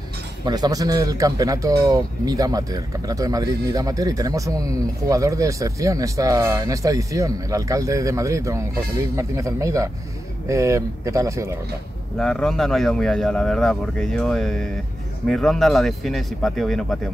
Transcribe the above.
Bueno, estamos en el campeonato Mid Amateur, Campeonato de Madrid Mid Amateur, y tenemos un jugador de excepción en esta edición, el alcalde de Madrid, don José Luis Martínez Almeida. ¿Qué tal ha sido la ronda? La ronda no ha ido muy allá, la verdad, porque yo mi ronda la define si pateo bien o pateo.